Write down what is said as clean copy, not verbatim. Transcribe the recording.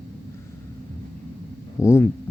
Oğlum.